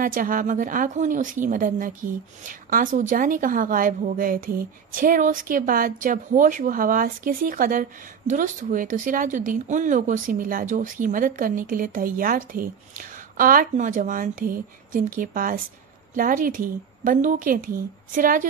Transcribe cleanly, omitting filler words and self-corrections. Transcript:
चाहा, मगर आंखों ने उसकी मदद न की। आंसू जाने कहाँ गायब हो गए थे। 6 रोज़ के बाद जब होश व हवास किसी कदर दुरुस्त हुए तो सिराजुद्दीन उन लोगों से मिला जो उसकी मदद करने के लिए तैयार थे। 8 नौजवान थे जिनके पास लारी थी, बंदूकें थीं। सिराजुद्दीन।